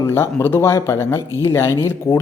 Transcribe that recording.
ഉള്ള മൃദുവായ പഴങ്ങൾ ഈ ലായനിയിൽ.